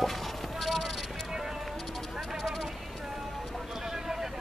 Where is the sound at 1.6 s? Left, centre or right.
Centre.